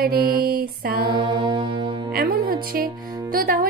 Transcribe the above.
রে সা, এমন হচ্ছে। তো তাহলে।